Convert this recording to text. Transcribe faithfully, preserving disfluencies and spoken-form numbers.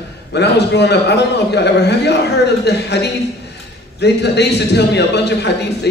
When I was growing up, I don't know if y'all ever, have y'all heard of the hadith? They, t- they used to tell me a bunch of hadith. They